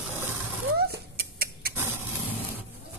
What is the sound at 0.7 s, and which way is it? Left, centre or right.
Rodents, right.